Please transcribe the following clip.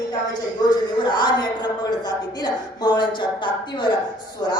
काव्याच्या योजनेवर आणि 18 पगड जातीतील मावळ्यांच्या ताकदीवर स्वरा.